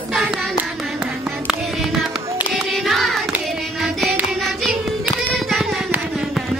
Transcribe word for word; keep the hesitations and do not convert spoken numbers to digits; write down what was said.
না না না না না না।